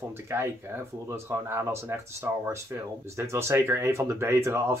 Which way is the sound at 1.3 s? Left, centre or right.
Right.